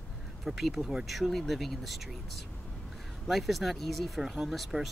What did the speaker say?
for people who are truly living in the streets. Life is not easy for a homeless person.